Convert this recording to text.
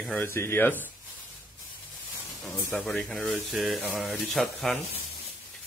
এখানে রয়েছে ইলিয়াস, তারপরে এখানে রয়েছে রিশাদ খান।